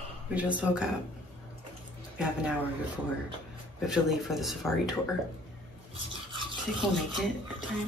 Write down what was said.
We just woke up. We have an hour before we have to leave for the safari tour. I think we'll make it in time.